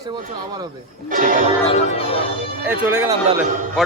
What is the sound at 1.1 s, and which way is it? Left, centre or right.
Music, right.